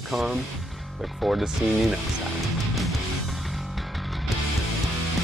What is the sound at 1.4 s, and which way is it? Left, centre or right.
Speech, centre.